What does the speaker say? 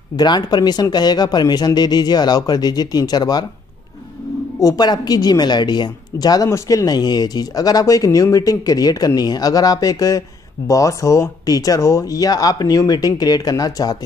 Grant permission कहेगा, permission दे दीजिए, allow कर दीजिए 3-4 बार। ऊपर आपकी जीमेल आईडी है, ज़्यादा मुश्किल नहीं है ये चीज़। अगर आपको एक new meeting create करनी है, अगर आप एक बॉस हो, टीचर हो या आप new meeting create करना चाहते